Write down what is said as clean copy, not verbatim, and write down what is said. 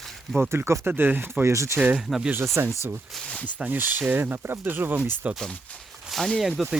Bo tylko wtedy twoje życie nabierze sensu i staniesz się naprawdę żywą istotą, a nie jak do tej